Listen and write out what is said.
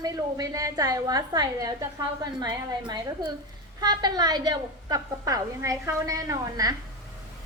ไม่รู้ไม่แน่ใจว่าใส่แล้วจะเข้ากันไหมอะไรไหมก็คือ ถ้าเป็นลายเดียวกับกระเป๋ายังไงเข้าแน่นอนนะ